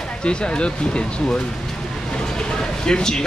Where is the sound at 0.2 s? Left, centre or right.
Left.